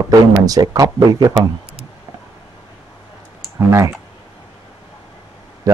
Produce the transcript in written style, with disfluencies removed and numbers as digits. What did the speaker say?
Tiên mình sẽ copy cái phần này.